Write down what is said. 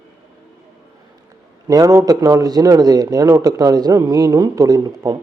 Nano டெக்னாலஜின்னு என்னது? Nano டெக்னாலஜினா மீனும் தொழில்நுட்பம்.